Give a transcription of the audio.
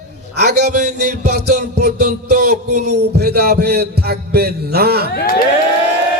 আগামী নির্বাচন পর্যন্ত কোনো ভেদাভেদ থাকবে না।